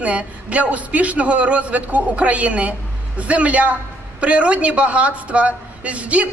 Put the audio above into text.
Для успішного розвитку України. Земля, природні багатства, здіб.